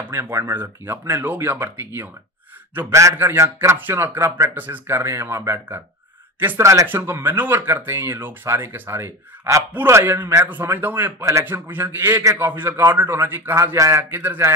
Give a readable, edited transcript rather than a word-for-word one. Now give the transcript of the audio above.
अपनी अपॉइंटमेंट रखी, अपने लोग यहां भर्ती किए हुए हैं जो बैठकर यहां करप्शन और करप्ट प्रैक्टिसेस कर रहे हैं। वहां बैठकर किस तरह इलेक्शन को मैनूवर करते हैं ये लोग सारे के सारे। आप पूरा, यानी मैं तो समझता हूं इलेक्शन कमीशन के एक एक ऑफिसर का ऑडिट होना चाहिए, कहां से आया, किधर से आया।